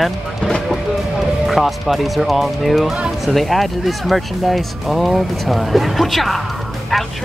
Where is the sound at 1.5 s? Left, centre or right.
Centre.